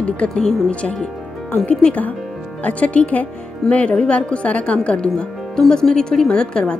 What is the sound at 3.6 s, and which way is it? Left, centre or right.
Speech, centre.